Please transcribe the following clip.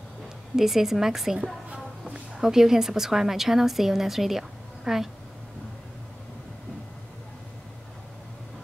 This is Maxine. Hope you can subscribe my channel. See you next video. Bye.